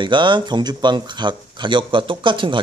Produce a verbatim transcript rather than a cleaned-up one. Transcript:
저희가 경주빵 가, 가격과 똑같은 가격.